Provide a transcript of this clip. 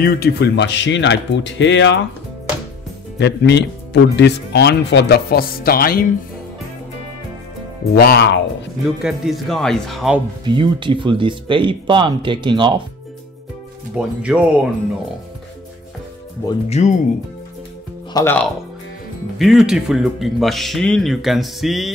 Beautiful machine I put here. Let me put this on for the first time. Wow, look at this guys, how beautiful this paper I'm taking off. Buongiorno, bonjour, hello. Beautiful looking machine, you can see.